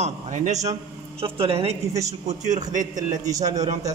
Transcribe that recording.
معناها نجم شفتوا لهنا كيفاش ال couture خذات déjà l'orientation.